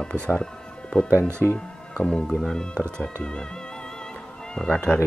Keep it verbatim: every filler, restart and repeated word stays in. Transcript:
Besar potensi kemungkinan terjadinya. Maka dari